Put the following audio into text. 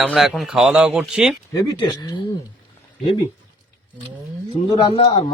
আমরা এখন খাওয়া দাওয়া করছি। Heavy test, heavy সুন্দর রান্না আর।